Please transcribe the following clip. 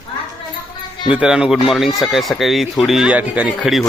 मित्रांनो, good morning. सकाळी सकाळी थोडी या ठिकाणी खडी.